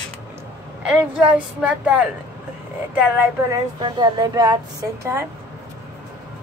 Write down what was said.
And if you guys smash that like button and smash that like button at the same time.